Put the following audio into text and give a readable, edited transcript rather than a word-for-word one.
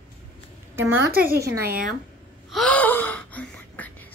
The monetization I am. Oh my goodness.